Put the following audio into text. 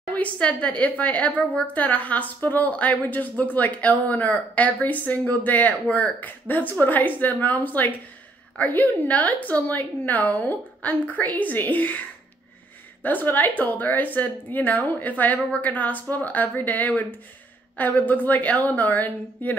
Always said that if I ever worked at a hospital, I would just look like Ellenor every single day at work. That's what I said. My mom's like, are you nuts? I'm like, no, I'm crazy. That's what I told her. I said, you know, if I ever work at a hospital, every day I would look like Ellenor and, you